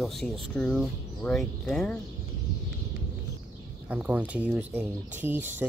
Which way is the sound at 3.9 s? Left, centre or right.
Centre.